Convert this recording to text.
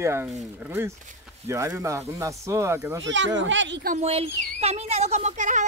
Ruiz, llevarle una soda que no sé qué. La mujer, y como él caminado como que era.